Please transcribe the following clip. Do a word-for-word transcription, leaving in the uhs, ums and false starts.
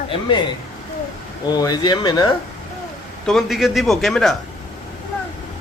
MA, ও এই যে MA না, তোমার দিকে দিব ক্যামেরা।